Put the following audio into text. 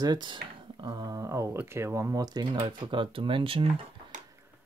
It. Oh, okay, one more thing I forgot to mention.